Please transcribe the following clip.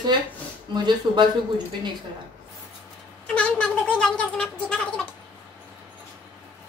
से मुझे सुबह से कुछ भी नहीं खाया। मैंने बिल्कुल एंजॉय नहीं किया, मैं जीतना चाहती थी, बट।